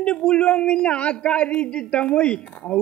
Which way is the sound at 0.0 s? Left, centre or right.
Centre.